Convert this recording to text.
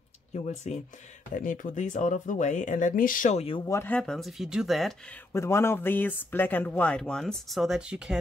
You will see. Let me put these out of the way and let me show you what happens if you do that with one of these black and white ones, so that you can